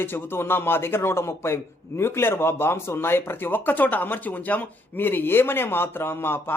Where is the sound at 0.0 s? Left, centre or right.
Left.